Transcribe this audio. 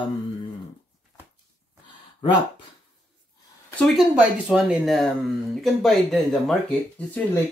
wrap. So we can buy this one in you can buy it in the market. It's in like.